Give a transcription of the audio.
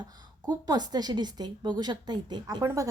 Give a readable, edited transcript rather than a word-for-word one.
खूप मस्त अशी दिसते, बघू शकता इथे आपण बघा.